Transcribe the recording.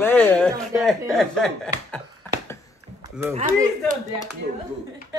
Man. Please don't dap him.